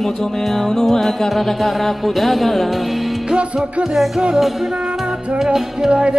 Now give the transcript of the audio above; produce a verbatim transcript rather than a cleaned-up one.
求め合うのは体空っぽだから。高速で孤独なあなたが嫌いで。